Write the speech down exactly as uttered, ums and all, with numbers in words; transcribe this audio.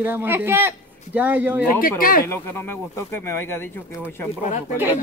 Es que ya yo, ya. No, pero es lo que no me gustó que me haya dicho que soy chambroso.